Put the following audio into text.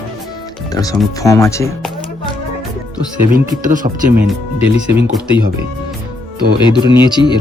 তার সঙ্গে ফর্ম আছে। তো সেভিং কিটটা তো সবচেয়ে main, daily saving করতেই হবে। তো এই দুটো নিয়েছি।